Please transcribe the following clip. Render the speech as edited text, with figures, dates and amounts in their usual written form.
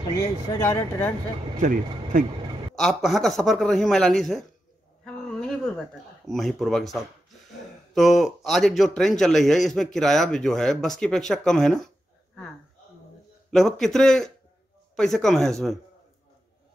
चलिए, इससे जा रहे ट्रेन से। चलिए, thank you. आप कहाँ का सफ़र कर रही हैं मैलानी से? हम महीपुरवा तक। महीपुरवा के साथ। तो आज जो ट्रेन चल रही है इसमें किराया भी जो है बस की अपेक्षा कम है ना? हाँ। लगभग कितने पैसे कम है इसमें?